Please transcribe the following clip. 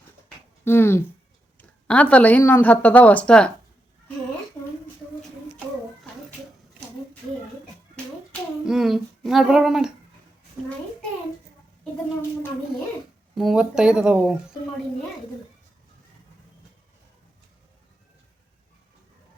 ಆತಲ್ಲ, ಇನ್ನೊಂದು 10 ಅದಾವ ಅಷ್ಟ. 1, 2, 3, 4, 5, 6, 7, 8, 9, 10. ಮಾಡಿ, ಬಡ ಮಾಡಿ. 9, 10. ಇದನ್ನ ಒಂದು ಮಾಡೀನಿ. 35 ಅದಾವು. ಇದು ಮಾಡೀನಿ ಇದನ್ನ.